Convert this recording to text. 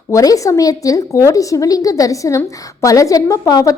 ஒரே சமயத்தில் கோடி சிவலிங்க தரிசனம் பல ஜென்ம பாவ.